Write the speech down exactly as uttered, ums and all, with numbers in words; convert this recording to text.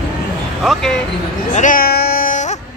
Oke, dadah.